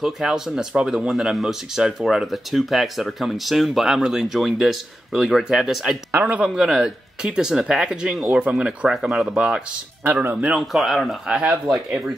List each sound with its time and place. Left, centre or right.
0.0 s speech: centre
6.1 s speech: centre
10.5 s speech: centre